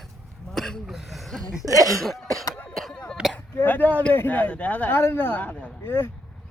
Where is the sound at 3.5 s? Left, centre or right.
Left.